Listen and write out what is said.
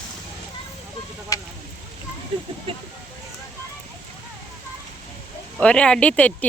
ഒരടി തെറ്റി.